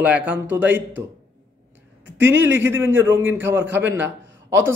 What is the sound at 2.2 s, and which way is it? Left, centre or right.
Speech, right.